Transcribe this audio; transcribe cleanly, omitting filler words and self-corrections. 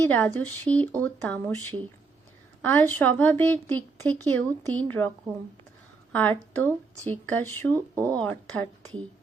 রাজসী ও তামসী। আর স্বভাবের দিক থেকেও তিন রকম, আর্ত, জিজ্ঞাসু ও অর্থার্থী।